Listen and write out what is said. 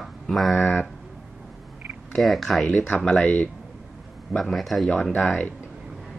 มา แก้ไขหรือทำอะไร บ้างไหมถ้าย้อนได้